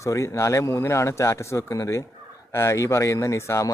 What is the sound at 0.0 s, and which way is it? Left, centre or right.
Speech, left.